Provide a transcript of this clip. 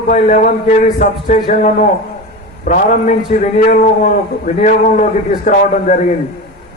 11 kV sub స్టేషన్లను ప్రారంభించి వినియోగంలోకి తీసుకురావడం జరిగింది.